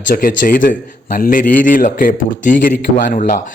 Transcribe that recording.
ഹജ്ജൊക്കെ ചെയ്ത് നല്ല രീതിയിലൊക്കെ പൂർത്തീകരിക്കുവാനുള്ള